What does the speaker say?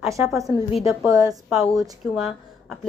अशापासून विविध purse, pouch किंवा आपले.